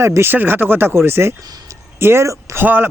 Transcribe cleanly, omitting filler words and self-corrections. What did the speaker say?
বিশ্বাসঘাতকতা করেছে, এর ফল।